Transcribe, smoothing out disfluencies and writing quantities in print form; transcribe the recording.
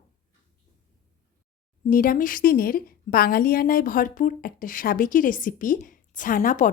নিরামিষ দিনের বাঙালিয়ানায় ভরপুর একটা সাবেকি রেসিপি ছানা।